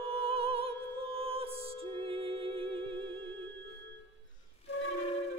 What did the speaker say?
Of the stream.